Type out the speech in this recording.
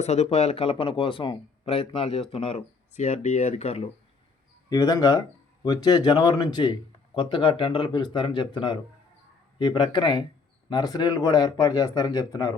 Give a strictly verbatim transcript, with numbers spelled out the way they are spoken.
సదుపాయాల కల్పన కోసం ప్రయత్నాలు చేస్తున్నారు సిఆర్డిఏ అధికారులు. ఈ విధంగా వచ్చే జనవరి నుంచి కొత్తగా టెండర్లు పిలుస్తారని చెప్తున్నారు. ఈ ప్రక్కనే నర్సరీలు కూడా ఏర్పాటు చేస్తారని చెప్తున్నారు.